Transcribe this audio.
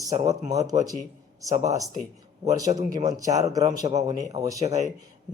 सर्वात महत्त्वाची सभा असते. वर्षातून किमान चार ग्रामसभा होणे आवश्यक आहे.